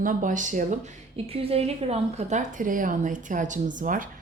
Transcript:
Başlayalım. 250 gram kadar tereyağına ihtiyacımız var.